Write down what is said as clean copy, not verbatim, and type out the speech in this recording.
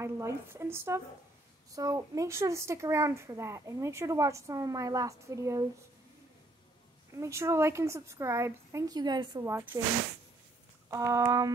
life and stuff. So make sure to stick around for that, and make sure to watch some of my last videos. Make sure to like and subscribe. Thank you guys for watching.